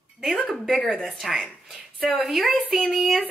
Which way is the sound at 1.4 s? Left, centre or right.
Centre.